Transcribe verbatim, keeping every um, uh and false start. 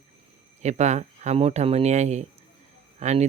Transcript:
हे पहा, हा मोठा मणी आहे आणि.